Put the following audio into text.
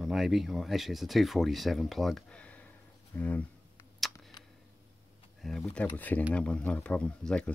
Maybe, or actually it's a 247 plug. That would fit in that one, not a problem. Exactly.